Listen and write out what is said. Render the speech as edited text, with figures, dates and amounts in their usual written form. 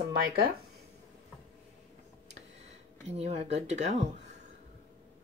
Some mica, and you are good to go.